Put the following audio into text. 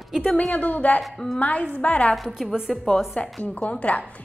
E também é do lugar mais barato que você possa encontrar.